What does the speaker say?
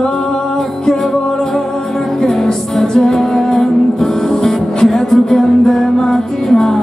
Què volen aquesta gent que truquen de matinada?